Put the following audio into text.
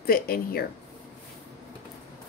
fit in here.